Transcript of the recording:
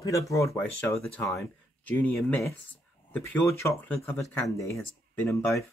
Popular Broadway show of the time, Junior Miss, the pure chocolate-covered candy has been in both.